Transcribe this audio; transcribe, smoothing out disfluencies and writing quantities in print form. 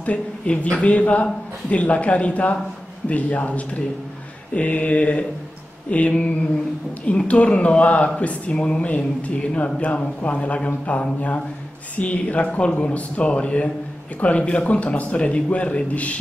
E viveva della carità degli altri. E intorno a questi monumenti che noi abbiamo qua nella campagna si raccolgono storie, e quella che vi racconto è una storia di guerra e di